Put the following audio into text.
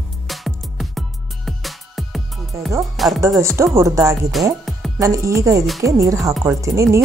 ಈಗ ಇದು ಅರ್ಧದಷ್ಟು ಹುರಿದಾಗಿದೆ. ನಾನು ಈಗ ಇದಕ್ಕೆ ನೀರು ಹಾಕ್ಕೊಳ್ತೀನಿ. ನೀರು.